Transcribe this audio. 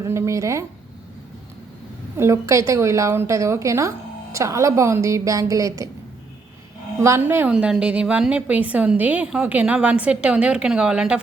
చూడండి మీరే, లుక్ అయితే ఇలా ఉంటుంది, ఓకేనా? చాలా బాగుంది ఈ బ్యాంగిల్ అయితే. వన్నే ఉందండి, ఇది వన్నే పీస్ ఉంది, ఓకేనా? వన్ సెట్టే ఉంది. ఎవరికైనా కావాలంటే.